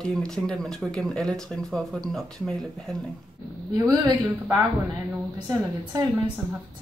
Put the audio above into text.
De egentlig tænkte, at man skulle igennem alle trin for at få den optimale behandling. Vi har udviklet den på baggrund af nogle patienter, vi har talt med, som har